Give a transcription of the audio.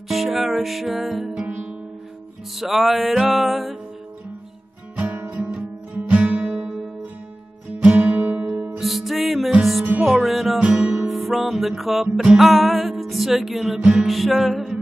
Cherish it, tied up. Steam is pouring up from the cup, and I've taken a picture.